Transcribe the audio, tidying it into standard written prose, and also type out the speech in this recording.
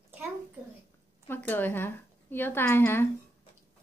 Khá mắc cười. Mắc cười hả? Vỗ tay hả?